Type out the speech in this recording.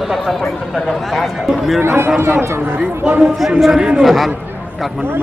मेरो नाम रामलाल चौधरी, सुनसरी, हाल काठमाडौँमा।